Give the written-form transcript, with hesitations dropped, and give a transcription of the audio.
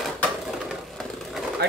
I